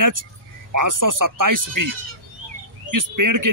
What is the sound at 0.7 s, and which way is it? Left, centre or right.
Speech, right.